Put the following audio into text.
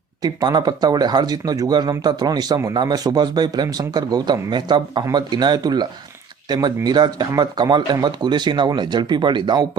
પાના પત્તા વડે હાર જીતનો જુગાર રમતા ત્રણ ઇસમો નામે સુભાષભાઈ પ્રેમશંકર ગૌતમ, મહેતાબ અહમદ ઇનાયતુલ્લા તેમજ મિરાજ અહેમદ કમાલ અહેમદ કુરેશી નાઓને ઝડપી પાડી દાવ ઉપર.